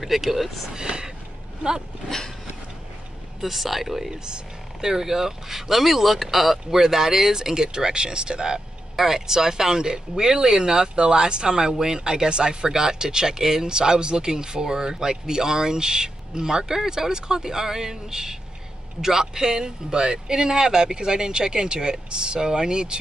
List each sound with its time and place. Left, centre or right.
0.0 s speech: centre
0.7 s a man's voice: right
2.0 s a sound: centre
3.3 s speech: centre
8.9 s a man's voice: centre